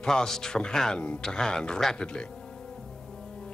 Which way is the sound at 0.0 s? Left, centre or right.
Centre.